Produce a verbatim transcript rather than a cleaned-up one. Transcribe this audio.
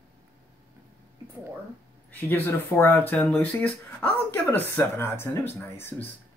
Four. She gives it a four out of ten Lucy's. I'll give it a seven out of ten. It was nice. It was.